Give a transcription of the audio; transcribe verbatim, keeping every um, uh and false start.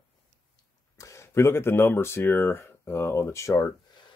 If we look at the numbers here uh, on the chart,